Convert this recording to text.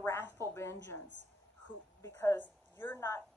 Wrathful vengeance, because you're not.